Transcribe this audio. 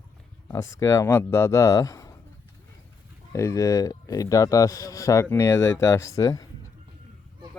আজকে আমার দাদা এই যে এই ডাটা শাক নিয়ে যাইতে আসছে।